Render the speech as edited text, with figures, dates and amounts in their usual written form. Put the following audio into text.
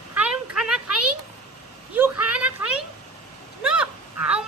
I am khana khaying. You khana khaying? No.